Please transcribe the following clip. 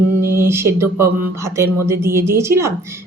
সেদ্ধ ভাতের মধ্যে দিয়ে দিয়েছিলাম।